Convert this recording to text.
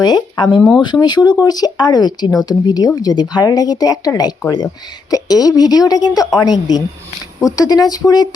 আমি মৌসুমি শুরু করছি আরও একটি নতুন ভিডিও। যদি ভালো লাগে তো একটা লাইক করে দাও। তো এই ভিডিওটা কিন্তু অনেক দিন উত্তর দিনাজপুরের।